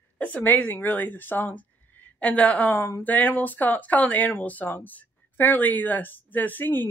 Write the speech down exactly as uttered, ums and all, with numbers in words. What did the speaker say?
It's amazing, really, the songs. And the um the animals call it's called the animal songs. Apparently, the the singing.